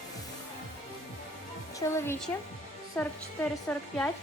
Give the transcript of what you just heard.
Чоловічі 44-45.